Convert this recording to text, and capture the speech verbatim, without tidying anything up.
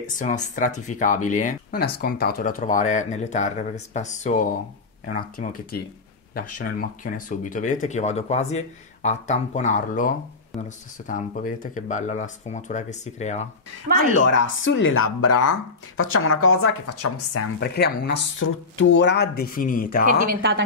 Sono stratificabili. Non è scontato da trovare nelle terre perché spesso è un attimo che ti lasciano il macchione subito. Vedete che io vado quasi a tamponarlo nello stesso tempo. Vedete che bella la sfumatura che si crea. Mai. Allora, sulle labbra facciamo una cosa che facciamo sempre, creiamo una struttura definita. Che è diventata.